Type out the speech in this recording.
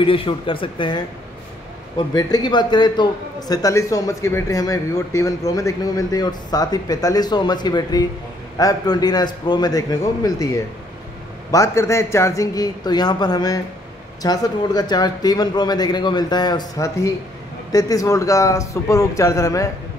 Video shoot कर सकते हैं। और बैटरी की बात करें तो 4700 mAh की बैटरी हमें Vivo T1 Pro में देखने को मिलती है और साथ ही 4500 mAh की battery F29s Pro में देखने को मिलती है। बात करते हैं चार्जिंग की, तो यहाँ पर हमें 66 वोल्ट का charge T1 Pro में देखने को मिलता है और साथ ही 33 वोल्ट का सुपर वूक चार्जर हमें।